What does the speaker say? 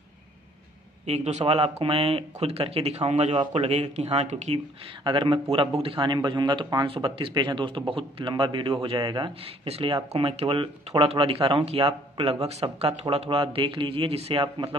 एक दो सवाल आपको मैं खुद करके दिखाऊंगा जो आपको लगेगा कि हाँ, क्योंकि अगर मैं पूरा बुक दिखाने में बजूंगा तो 532 पेज है दोस्तों, बहुत लंबा वीडियो हो जाएगा। इसलिए आपको मैं केवल थोड़ा थोड़ा दिखा रहा हूँ कि आप लगभग सबका थोड़ा थोड़ा देख लीजिए, जिससे आप मतलब।